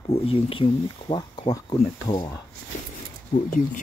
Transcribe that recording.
ពួកយើងខ្ញុំនេះខ្វះគុណធម៌ពួកយើង។